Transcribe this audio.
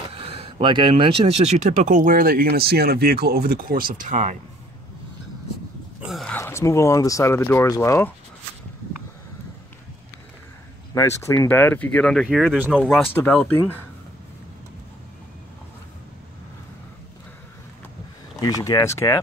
Like I mentioned, it's just your typical wear that you're going to see on a vehicle over the course of time. Let's move along the side of the door as well. Nice clean bed. If you get under here, there's no rust developing. Here's your gas cap.